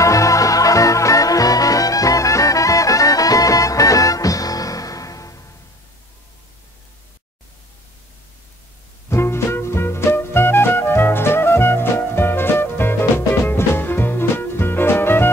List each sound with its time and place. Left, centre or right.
0.0 s music: left
9.1 s music: left